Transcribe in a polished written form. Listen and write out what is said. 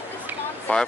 5.